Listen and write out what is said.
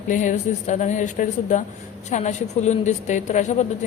आपले हेअर्स दिसतात आणि हेअरस्टाईलसुद्धा छान अशी फुलून दिसते. तर अशा पद्धतीने.